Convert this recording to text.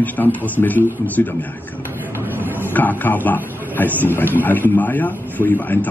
Stammt aus Mittel- und Südamerika. Kakawa heißt sie bei den alten Maya vor über